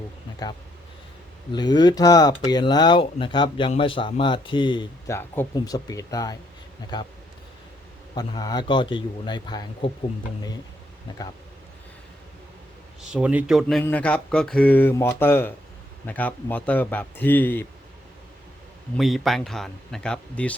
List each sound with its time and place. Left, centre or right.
1.5 s speech: centre
8.1 s speech: centre
13.0 s speech: centre
18.9 s speech: centre